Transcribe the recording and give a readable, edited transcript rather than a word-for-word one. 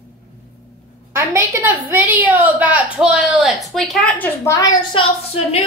I'm making a video about toilets. We can't just buy ourselves a new